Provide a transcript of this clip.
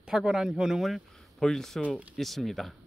탁월한 효능을 보일 수 있습니다.